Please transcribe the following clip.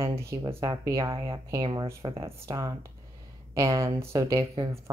And he was FBI at Pammer's for that stunt. And so Dave